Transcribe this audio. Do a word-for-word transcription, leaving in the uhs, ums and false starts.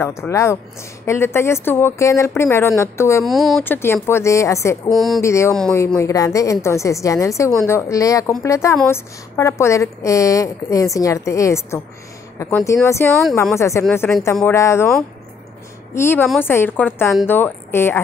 Otro lado. El detalle estuvo que en el primero no tuve mucho tiempo de hacer un video muy muy grande, entonces ya en el segundo le completamos para poder eh, enseñarte esto. A continuación vamos a hacer nuestro entamborado y vamos a ir cortando eh,